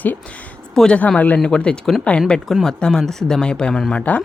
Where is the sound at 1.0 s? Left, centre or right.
Left.